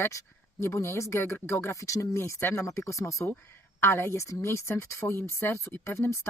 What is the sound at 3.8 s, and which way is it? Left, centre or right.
Speech, left.